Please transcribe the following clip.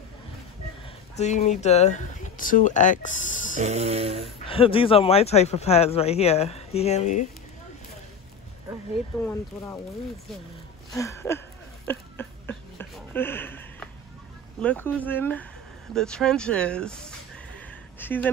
Do you need the 2X? These are my type of pads right here. You hear me? I hate the ones without wings though. Look who's in the trenches. She's in.